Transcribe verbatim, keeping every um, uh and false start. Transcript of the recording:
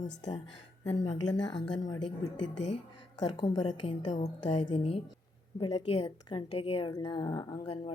ನನ್ನ ಮಗಳನ್ನ ಅಂಗನವಾಡಿಗೆ ಬಿಟ್ಟಿದ್ದೆ, ಕರ್ಕೊಂಬರೋಕ್ಕೆ ಅಂತ ಹೋಗ್ತಾ ಇದ್ದೀನಿ. ಬೆಳಗ್ಗೆ ಹತ್ತು ಗಂಟೆಗೆ ಅವಳನ್ನ ಅಂಗನವಾಡಿ.